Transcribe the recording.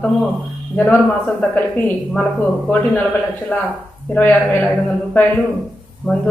మొత్తము జనవరి మాసంతో కలిపి మనకు 1,40,26,500 రూపాయలు మంజూరు.